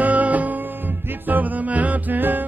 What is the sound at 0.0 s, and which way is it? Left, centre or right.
Music, right.